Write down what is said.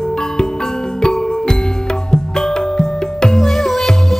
Wiwit.